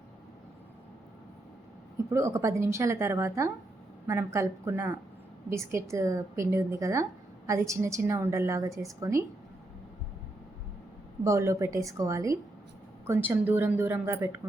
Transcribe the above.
ఇప్పుడు ఒక 10 నిమిషాల తర్వాత మనం కలుపుకున్న బిస్కెట్ పిండి ఉంది కదా, అది చిన్న చిన్న ఉండల్లాగా చేసుకొని బౌల్లో పెట్టేసుకోవాలి. కొంచెం దూరం దూరంగా పెట్టుకుంటే.